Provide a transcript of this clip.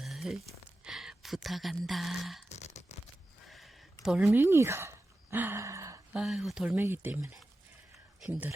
부탁한다. 돌멩이가, 아이고, 돌멩이 때문에 힘들어.